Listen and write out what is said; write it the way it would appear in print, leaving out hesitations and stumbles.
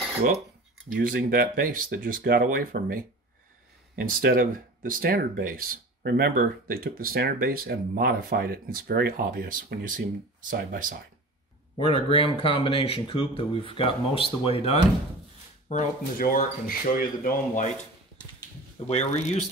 Well, using that base that just got away from me instead of the standard base. Remember, they took the standard base and modified it. It's very obvious when you see them side by side. We're in our Graham combination coop that we've got most of the way done. We're going to open the door and show you the dome light the way we're used